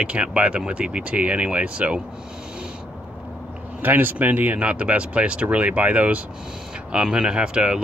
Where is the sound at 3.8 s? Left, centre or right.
Right.